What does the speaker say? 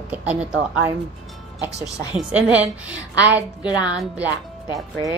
Ano to, arm exercise. And then, add ground black pepper.